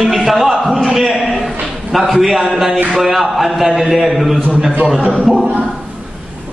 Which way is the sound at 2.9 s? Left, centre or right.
Centre.